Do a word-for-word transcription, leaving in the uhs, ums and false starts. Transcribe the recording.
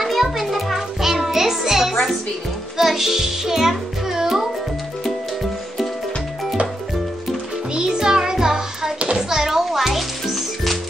Let me open the pack. And this is breastfeeding. The shampoo. These are the Huggies little wipes.